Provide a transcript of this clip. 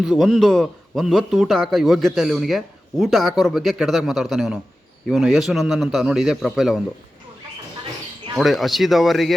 ಒಂದು ಒಂದು ಹೊತ್ತು ಊಟ ಹಾಕೋ ಯೋಗ್ಯತೆ ಇಲ್ಲ ಇವನಿಗೆ. ಊಟ ಹಾಕೋರ ಬಗ್ಗೆ ಕೆಟ್ಟದಾಗಿ ಮಾತಾಡ್ತಾನೆ ಇವನು. ಇವನು ಯೇಸುನಂದನ್ ಅಂತ ನೋಡಿ, ಇದೇ ಪ್ರೊಫೈಲ ಒಂದು ನೋಡಿ. ಹಸಿದವರಿಗೆ.